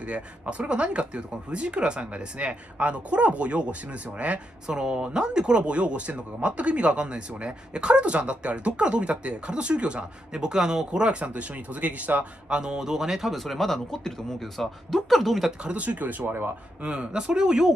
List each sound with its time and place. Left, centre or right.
0.0 s speech: right
4.6 s speech: right
10.3 s speech: centre
10.9 s speech: right
12.4 s speech: right
13.3 s speech: centre
15.6 s speech: right
16.8 s speech: right